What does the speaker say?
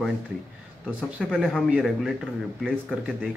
तो सबसे पहले हम ये रेगुलेटर रिप्लेस करके देख।